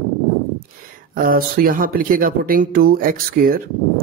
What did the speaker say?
सो यहाँ पे लिखिएगा putting 2x square।